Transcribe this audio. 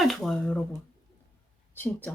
좋아요, 여러분. 진짜.